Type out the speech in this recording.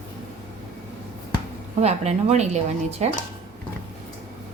હવે આપણે એને વણી લેવાની છે.